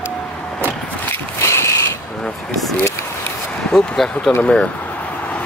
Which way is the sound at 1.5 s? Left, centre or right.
Left.